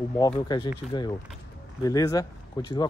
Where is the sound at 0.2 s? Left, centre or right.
Centre.